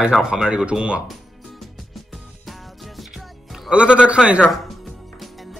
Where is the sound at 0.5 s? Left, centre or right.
Right.